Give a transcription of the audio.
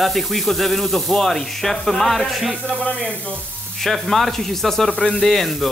Guardate qui cos'è venuto fuori, Chef Marci. Grazie all'abbonamento. Chef Marci ci sta sorprendendo.